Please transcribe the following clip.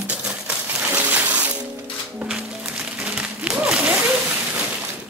Yeah, Bambi.